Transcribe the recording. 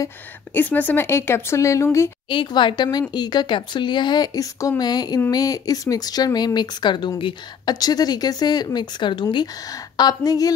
इसमें से मैं एक कैप्सूल ले लूँगी। एक विटामिन ई का कैप्सूल लिया है, इसको मैं इनमें इस मिक्सचर में मिक्स कर दूँगी, अच्छे तरीके से मिक्स कर दूँगी। आपने ये